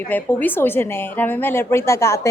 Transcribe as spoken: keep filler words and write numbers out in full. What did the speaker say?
ပဲပိုပြီးဆိုချင်တယ်ဒါပေမဲ့လည်းပရိသတ်ကအ